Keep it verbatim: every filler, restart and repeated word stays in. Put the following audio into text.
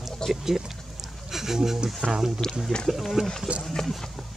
ជិជ អូយប្រាំទៅទី។